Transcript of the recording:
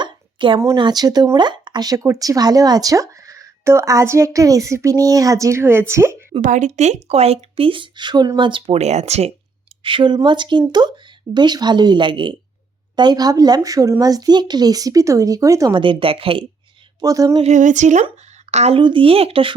কেমন আছো তোমরা? আশা করছি ভালো আছো। তো আজও একটা রেসিপি নিয়ে হাজির হয়েছি। বাড়িতে কয়েক পিস শোল মাছ পড়ে আছে। শোল মাছ কিন্তু বেশ ভালোই লাগে, তাই ভাবলাম শোল মাছ দিয়ে একটা রেসিপি তৈরি করে তোমাদের দেখাই। প্রথমে ভেবেছিলাম আলু দিয়ে একটা।